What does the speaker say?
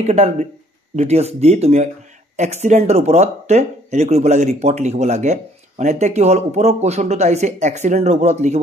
কেইটাৰ ডিটেইলছ দি তুমি এক্সিডেণ্টৰ ওপৰত হেৰি কৰিব লাগে, ৰিপৰ্ট লিখিব লাগে। মানে এতিয়া কি হ'ল, ওপৰৰ কুৱেশ্যনটোত আহিছে এক্সিডেণ্টৰ ওপৰত লিখিব।